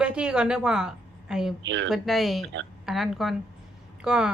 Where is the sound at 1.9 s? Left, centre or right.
Centre.